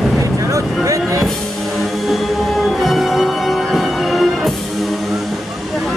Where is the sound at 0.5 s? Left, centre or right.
Right.